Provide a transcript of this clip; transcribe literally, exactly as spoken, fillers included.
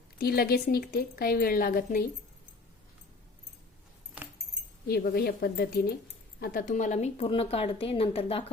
ती लगेच निघते, काही वेळ लागत नाही. हे बघा, ह्या पद्धतीने. आता तुम्हाला मी पूर्ण काढते, नंतर दाखव.